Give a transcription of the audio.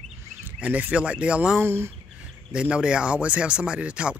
and they feel like they're alone, they know they always have somebody to talk.